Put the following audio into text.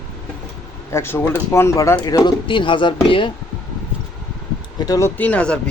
100 ভোল্টের কনভার্টার। এটা হলো 3000 বিএ, এটা হলো 3000।